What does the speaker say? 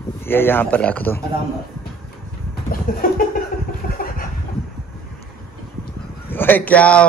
ये यहाँ पर रख दो। ओए क्या।